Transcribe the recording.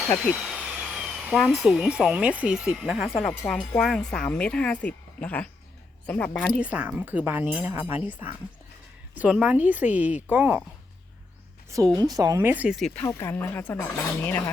ค่ะผิด ความสูง2เมตร40นะคะสำหรับความกว้าง3เมตร50นะคะ สำหรับบานที่ 3 คือบานนี้นะคะ บานที่ 3 ส่วนบานที่ 4 ก็ สูง2เมตร40เท่ากันนะคะสำหรับบานนี้นะคะ